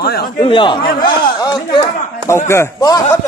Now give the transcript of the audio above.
Wb yog. Tau kawg.